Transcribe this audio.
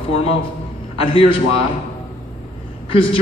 Form of. And here's why. Because